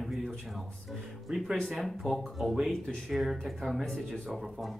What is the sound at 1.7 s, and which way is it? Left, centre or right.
Speech, centre.